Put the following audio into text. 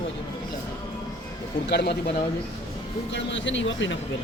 Food કાર્ડમાંથી બનાવે છે. Food કાર્ડમાં છે ને, એ વાપરી નાખું પહેલાં.